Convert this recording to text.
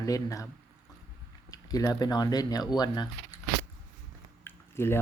เล่นนะครับ กินแล้วไปนอนเล่นเนี่ยอ้วนนะ กินแล้ว